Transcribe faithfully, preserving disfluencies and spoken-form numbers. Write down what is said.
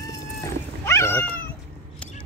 Так.